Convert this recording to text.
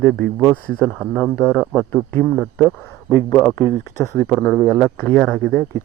Big boss season 11ರ ಮತ್ತು team ಮತ್ತು big Kichcha ಸುದೀಪರ ನಡುವೆ ಎಲ್ಲ ಕ್ಲಿಯರ್ ಆಗಿದೆ.